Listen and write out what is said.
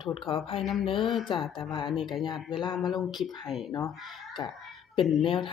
โทษขออภัยนำเด้อจ้าแต่ว่าอันนี้ก็ญาติเวลามาลงคลิปให้เนาะก็เป็นแนว